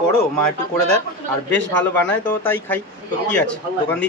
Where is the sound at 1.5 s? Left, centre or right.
Centre.